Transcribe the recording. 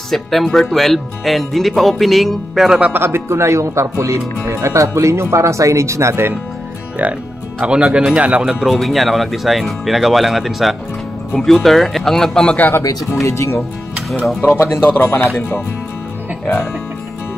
September 12 and hindi pa opening pero papakabit ko na yung tarpaulin. Ayan. Ay, tarpaulin yung parang signage natin. Yan. Ako na gano'n yan, ako nag-drawing yan, ako nag-design. Pinagawa lang natin sa computer. Ang magkakabit si Kuya Jing, oh. You know, tropa din to, tropa natin to. Yan.